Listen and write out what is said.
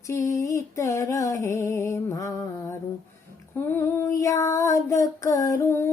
ચિત્ત રહે મારું. હું યાદ કરું.